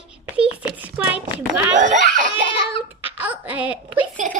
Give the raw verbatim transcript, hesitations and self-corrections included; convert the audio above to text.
Please subscribe to Ryan's World. Uh, please.